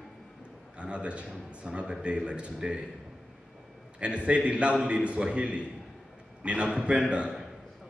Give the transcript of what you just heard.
Another chance, another day like today. And said it loudly in Swahili, "Ninakupenda."